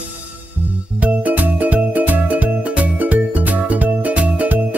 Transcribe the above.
(no speech)